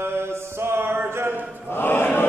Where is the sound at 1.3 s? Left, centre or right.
Right.